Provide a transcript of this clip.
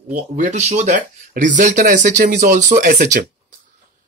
We have to show that resultant SHM is also SHM.